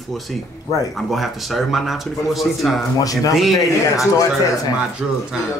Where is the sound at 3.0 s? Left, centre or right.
Left.